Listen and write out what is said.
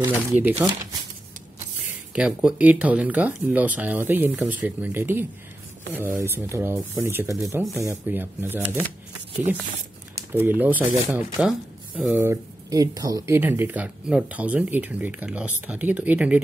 में आप ये देखा कि आपको 8,000 का लॉस आया हुआ था। ये इनकम स्टेटमेंट है, ठीक है। इसमें थोड़ा ऊपर नीचे कर देता हूँ ताकि आपको यहाँ पर नजर आ जाए, ठीक है। तो ये लॉस आ गया था आपका 800 का, not 1000, 800 का लॉस था, ठीक है। तो 800।